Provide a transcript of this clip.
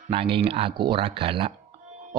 Nanging aku ora galak.